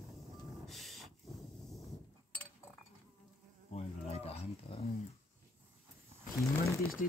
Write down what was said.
पहेँलो लाइट आयो नि त। फिल्ममा पनि त्यस्तै।